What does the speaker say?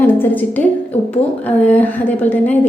അനുസരിച്ചിട്ട് ഉപ്പും അതേപോലെ തന്നെ.